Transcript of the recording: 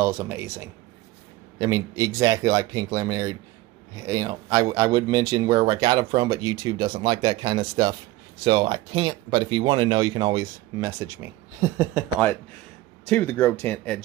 Smells amazing. I mean, exactly like pink lemonade. You know, I would mention where I got them from, but YouTube doesn't like that kind of stuff, so I can't. But if you want to know, you can always message me at tothegrowtent at